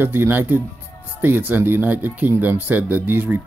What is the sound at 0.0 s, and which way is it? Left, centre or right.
Speech, right.